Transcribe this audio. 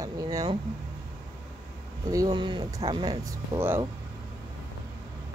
Let me know. Leave them in the comments below.